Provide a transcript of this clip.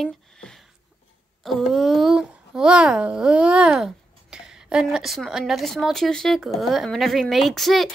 Ooh, whoa, whoa. And another small chew stick, and whenever he makes it,